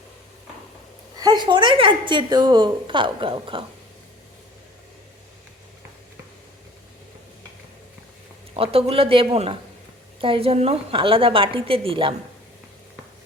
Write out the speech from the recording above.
হ্যাঁ, সরে যাচ্ছে তো। খাও খাও খাও। অতগুলো দেবো না, তাই জন্য আলাদা বাটিতে দিলাম।